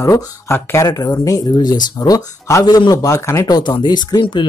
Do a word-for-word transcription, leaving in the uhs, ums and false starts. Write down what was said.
ఆ క్యారెక్టర్ ఎవరిని రివీల్ చేస్తున్నారు. ఆ విధంలో బాగా కనెక్ట్ అవుతుంది స్క్రీన్ ప్లే.